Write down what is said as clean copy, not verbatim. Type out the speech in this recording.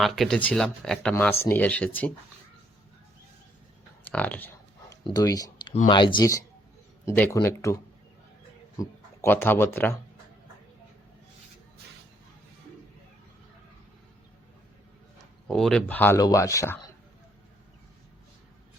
মার্কেটে ছিলাম, একটা মাছ নিয়ে এসেছি। আর দুই মাইজির দেখুন একটু কথাবার্তা। ওরে ভালোবাসা।